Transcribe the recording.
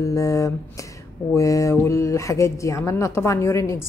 والحاجات دي. عملنا طبعا urine.